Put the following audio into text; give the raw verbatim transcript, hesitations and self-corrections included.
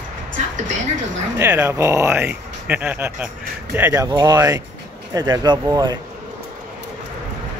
Tap the banner to learn more. That a boy. That a boy. That's a good boy.